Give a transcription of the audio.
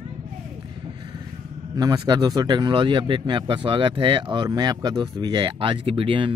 नमस्कार दोस्तों, technology update में आपका स्वागत है और मैं आपका दोस्त विजय। आज की वीडियो में।